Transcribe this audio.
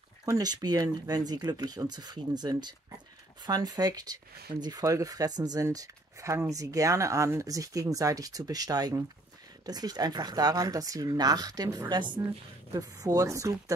Hunde spielen, wenn sie glücklich und zufrieden sind. Fun Fact, wenn sie vollgefressen sind, fangen sie gerne an, sich gegenseitig zu besteigen. Das liegt einfach daran, dass sie nach dem Fressen bevorzugt